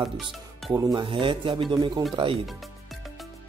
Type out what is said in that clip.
Coluna reta e abdômen contraído.